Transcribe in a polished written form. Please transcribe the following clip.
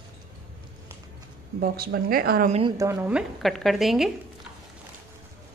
Box बन गए और हम इन दोनों में कट कर देंगे।